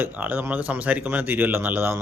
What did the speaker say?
ആൾ നമ്മൾ സംസാരിക്കുമ്പോൾ തിരുവല്ലോ നല്ലതാണെന്ന്.